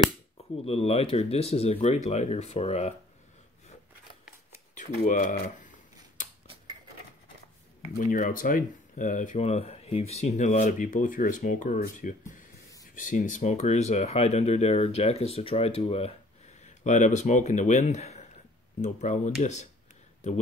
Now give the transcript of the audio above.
Cool little lighter. This is a great lighter for when you're outside. If you want to, you've seen a lot of people, if you're a smoker or if you've seen smokers hide under their jackets to try to light up a smoke in the wind. No problem with this. The